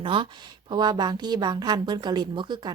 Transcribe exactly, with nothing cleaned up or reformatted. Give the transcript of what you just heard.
เนาะเพราะว่าบางที่บางท่านเพิ่นก็เล่นบ่คือกัน